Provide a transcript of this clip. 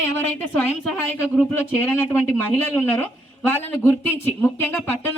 ఎవరైతే స్వయం సహాయక గ్రూప్లో చేరనటువంటి మహిళలు ఉన్నారో వాళ్ళను గుర్తించి ముఖ్యంగా పట్టణ